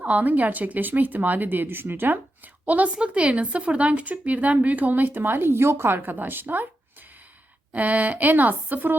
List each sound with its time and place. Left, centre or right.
0.0 s speech: right
2.6 s a woman's voice: right
6.0 s speech: right
7.7 s speech: right